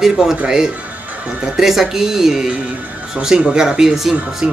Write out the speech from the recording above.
Contra 3 aquí y son 5, que ahora pide 5, 5.